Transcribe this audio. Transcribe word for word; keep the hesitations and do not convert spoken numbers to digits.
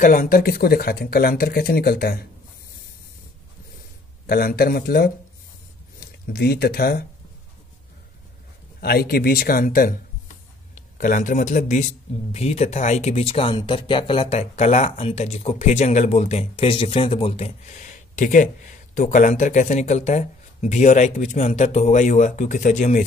कलांतर किसको दिखाते हैं? कलांतर कैसे निकलता है? कलांतर मतलब V तथा I के बीच का अंतर। कलांतर मतलब V, V तथा I के बीच का अंतर क्या कहलाता है? कला अंतर, जिसको फेज एंगल बोलते हैं, फेज डिफरेंस बोलते हैं, ठीक है। तो कलांतर कैसे निकलता है? V और I के बीच में अंतर तो होगा ही होगा, क्योंकि सर जी हम।